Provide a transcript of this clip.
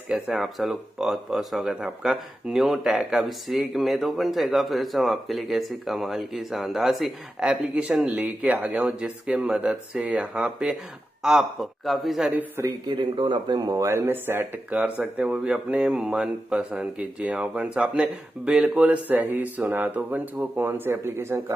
कैसे हैं आप सब लोग, बहुत बहुत स्वागत है आपका न्यू टेक अभिषेक में। तो फ्रेंड्स एक बार फिर से हम आपके लिए कैसी कमाल की शानदार सी एप्लीकेशन लेके आ गया हूं, जिसके मदद से यहाँ पे आप काफी सारी फ्री की रिंगटोन अपने मोबाइल में सेट कर सकते हैं, वो भी अपने मन पसंद की। जी हाँ फ्रेंड्स, आपने बिल्कुल सही सुना। तो फ्रेंड्स वो कौन सी एप्लीकेशन,